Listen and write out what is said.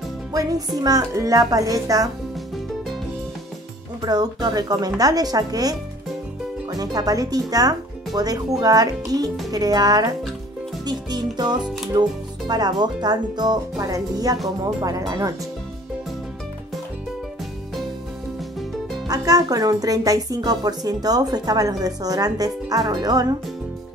Buenísima la paleta, un producto recomendable ya que con esta paletita podés jugar y crear distintos looks para vos, tanto para el día como para la noche. Acá con un 35% off estaban los desodorantes a rolón.